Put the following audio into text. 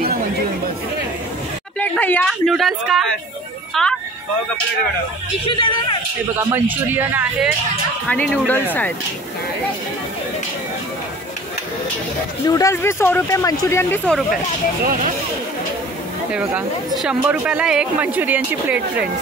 Plate भैया noodles का? हा, हे बघा, मंचुरियन आहे आणि नूडल्स आहेत. नूडल्स भी 100 रुपये, मंचुरियन भी 100 रुपये. हे बघा, 100 रुपयाला एक मंचुरियनची प्लेट फ्रेंड्स.